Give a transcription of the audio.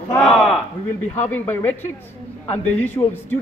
Power. We will be having biometrics and the issue of students.